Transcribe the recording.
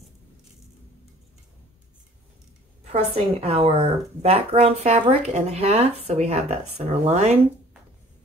Pressing our background fabric in half so we have that center line.